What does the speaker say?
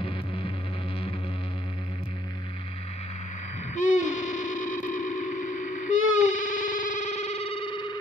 (no speech)